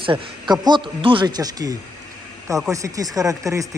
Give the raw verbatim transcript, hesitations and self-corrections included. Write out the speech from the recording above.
Капот дуже тяжкий. Так, ось якісь характеристики.